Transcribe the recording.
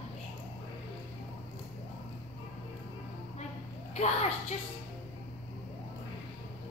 My gosh, just.